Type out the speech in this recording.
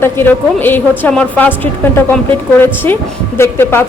কীরকম। এই হচ্ছে আমার ফার্স্ট ট্রিটমেন্টটা কমপ্লিট করেছি, দেখতে পাচ্ছ।